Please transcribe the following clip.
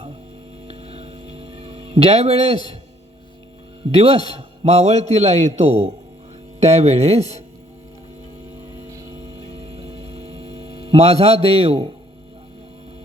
ज्यावेळेस दिवस मावळतीला येतो त्यावेळेस माझा देव.